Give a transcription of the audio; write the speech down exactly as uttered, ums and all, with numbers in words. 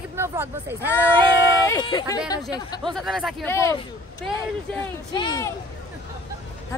Aqui pro meu vlog, vocês. Hello! Tá vendo, gente? Vamos atravessar aqui, meu povo. Beijo, gente! Beijo.